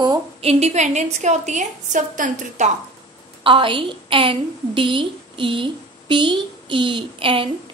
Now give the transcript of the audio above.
Independence क्या होती है? स्वतंत्रता। INDEPEN।